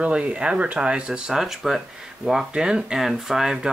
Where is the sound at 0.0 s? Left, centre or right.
Right.